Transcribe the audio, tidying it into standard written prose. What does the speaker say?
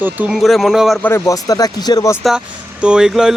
তো তুম করে মনে হবার পারে বস্তাটা কিসের বস্তা। তো এগুলো হইলো।